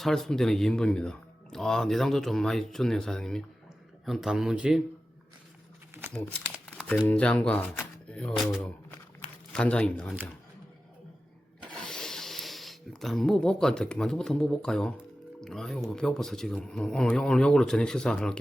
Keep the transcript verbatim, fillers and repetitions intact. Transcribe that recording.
살 순대는 이 인분입니다. 아, 내장도 좀 많이 줬네요, 사장님이. 현 단무지, 뭐, 된장과 요, 요, 요, 간장입니다, 간장. 일단 먹어볼까? 만두부터 먹어볼까요? 아이고, 배고파서 지금. 오늘, 오늘 요걸로 저녁 식사 할게요.